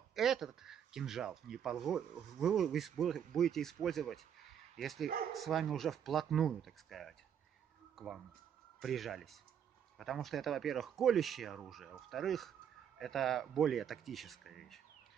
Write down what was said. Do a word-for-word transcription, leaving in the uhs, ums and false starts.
Этот кинжал не вы будете использовать, если с вами уже вплотную, так сказать, к вам прижались. Потому что это, во-первых, колющее оружие, а во-вторых, это более тактическая вещь.